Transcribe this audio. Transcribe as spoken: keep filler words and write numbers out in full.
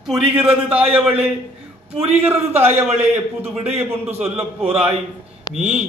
புரிகிறது தாயவளே, புரிகிறது தாயவளே, புது விடயம் ஒன்று சொல்லப் போறாய் நீ.